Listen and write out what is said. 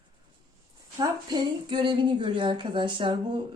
Hem peeling görevini görüyor arkadaşlar. Bu.